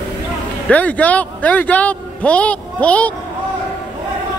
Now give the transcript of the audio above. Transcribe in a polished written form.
There you go. There you go. Pull, pull.